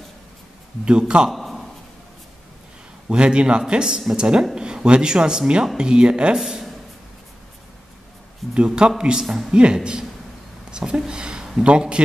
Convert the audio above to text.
de k، وهذه ناقص مثلا، وهذه شنو غنسميها؟ هي f de k plus 1، هي هذه. صافي. Donc.